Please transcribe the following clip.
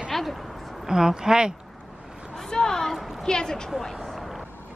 Another piece. Okay. So he has a choice.